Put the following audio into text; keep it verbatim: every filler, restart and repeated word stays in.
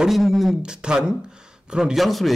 버리는 듯한 그런 뉘앙스로.